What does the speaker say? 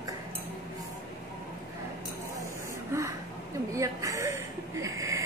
Umiiyak.